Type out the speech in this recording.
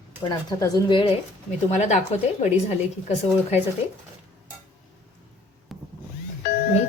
पण अर्थात अजून वेळ आहे. मी तुम्हाला दाखवते वडी झाली की कसं ओळखायचं ते. मी.